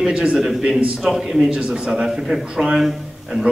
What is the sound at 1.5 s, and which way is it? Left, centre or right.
Speech, centre.